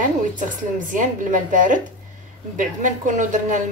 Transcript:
ويتغسلوا مزيان بالماء البارد. من بعد ما نكونوا درنا.